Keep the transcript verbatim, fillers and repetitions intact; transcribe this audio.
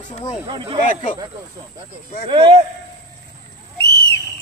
Some room. Back up. Back up some. Back up. Back up.